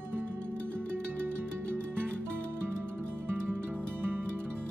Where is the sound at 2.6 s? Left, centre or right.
Right.